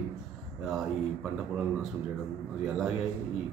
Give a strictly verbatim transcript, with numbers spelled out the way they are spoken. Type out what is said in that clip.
ఈ పంట పొలాలను నాశనం చేయడం, మరి అలాగే ఈ.